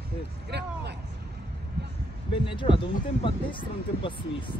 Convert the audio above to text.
Venne girato un tempo a destra e un tempo a sinistra.